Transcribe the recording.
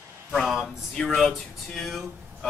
From 0 to 2.